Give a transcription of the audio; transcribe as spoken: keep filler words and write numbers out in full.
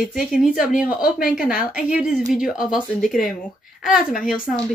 Vergeet zeker niet te abonneren op mijn kanaal en geef deze video alvast een dikke duim omhoog. En laten we maar heel snel beginnen.